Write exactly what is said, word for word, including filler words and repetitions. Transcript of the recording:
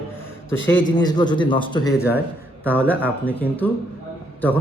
তো সেই জিনিসগুলো যদি নষ্ট হয়ে যায়, তাহলে আপনি কিন্তু তখন।